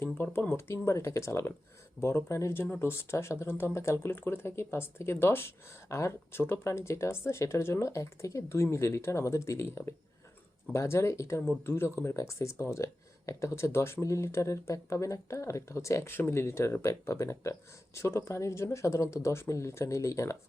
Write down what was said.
দিন পর পর মোট 3 বার এটাকে চালাবেন। বড় প্রাণীর জন্য ডোজটা সাধারণত আমরা ক্যালকুলেট করে থাকি 5 থেকে 10, আর ছোট প্রাণী যেটা আছে সেটার জন্য 1 থেকে 2 মিলিলিটার আমাদের দিলেই হবে। বাজারে এটার মোট 2 রকমের প্যাক সাইজ পাওয়া যায়। একটা হচ্ছে 10 মিলিলিটারের প্যাক পাবেন একটা, আর একটা হচ্ছে 100 মিলিলিটারের প্যাক পাবেন একটা। ছোট প্রাণীর জন্য সাধারণত 10 মিলিলিটার নিলেই এনাফ।